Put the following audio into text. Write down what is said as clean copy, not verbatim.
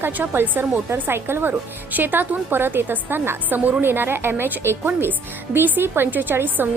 Pulsar मोटरसायकलवरून शेतातून परत येत असताना समोरून येणाऱ्या MH 19 BC 45.